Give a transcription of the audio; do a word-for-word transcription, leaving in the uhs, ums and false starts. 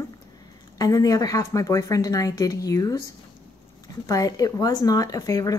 And then the other half my boyfriend and I did use, but it was not a favorite.